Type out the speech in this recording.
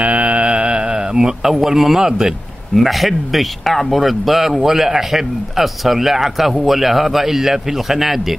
أول مناضل، ما أحبش أعبر الدار ولا أحب أسهر لا عكاه ولا هذا إلا في الخنادق.